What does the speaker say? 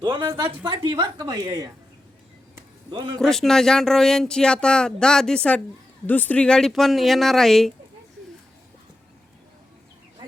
दोनच दाची पाठी बर का भाई या दोनच. कृष्णा जानराव यांची आता 10 दिवसात दुसरी गाडी पण येणार आहे.